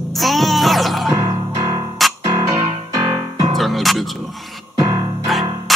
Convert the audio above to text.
Turn that bitch up.